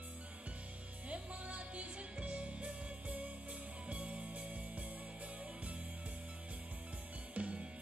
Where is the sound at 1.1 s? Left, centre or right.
Right.